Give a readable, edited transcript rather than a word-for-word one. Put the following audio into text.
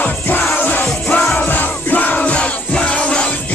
Wild out, wild out, wild out, wild out.